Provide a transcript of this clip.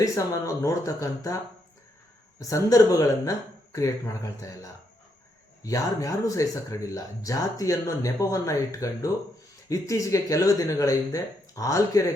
ಸಮಾನವಾಗಿ ನೋಡ್ತಕ್ಕಂಥ ಸಂದರ್ಭಗಳನ್ನು ಕ್ರಿಯೇಟ್ ಮಾಡ್ಕೊಳ್ತಾ ಇಲ್ಲ. ಯಾರನ್ನೂ ಸಹಿಸಕ್ಕೆ ರೆಡಿಲ್ಲ. ಜಾತಿಯನ್ನು ನೆಪವನ್ನು ಇಟ್ಕೊಂಡು ಇತ್ತೀಚೆಗೆ ಕೆಲವು ದಿನಗಳ ಹಿಂದೆ ಆಲ್ಕೆರೆ.